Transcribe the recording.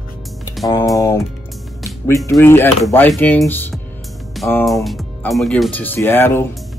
Week 3 at the Vikings. I'm gonna give it to Seattle.